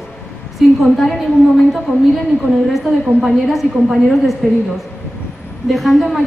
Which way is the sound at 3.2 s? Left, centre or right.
Centre.